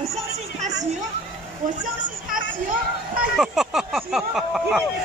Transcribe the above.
我相信他行，我相信他行，他一定行，因为。